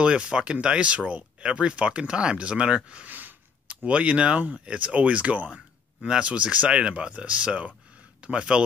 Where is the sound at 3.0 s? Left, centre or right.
Right.